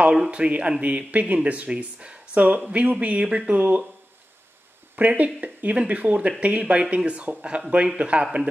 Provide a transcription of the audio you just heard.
Poultry and the pig industries. So we would be able to predict even before the tail biting is going to happen, the